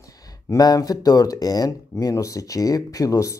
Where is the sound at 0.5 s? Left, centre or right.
Left.